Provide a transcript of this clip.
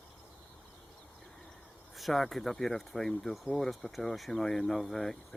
Wszak dopiero w Twoim duchu rozpoczęło się moje nowe i